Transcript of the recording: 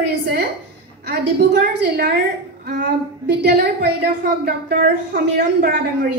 কৰিছে ডিব্ৰুগড় জিলাৰ বিদ্যালয়ৰ পৰিদৰ্শক ডক্টৰ সমীৰণ বৰা ডাঙৰীয়া।